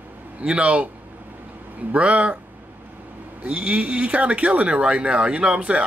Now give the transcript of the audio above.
You know, bruh, he kind of killing it right now. You know what I'm saying?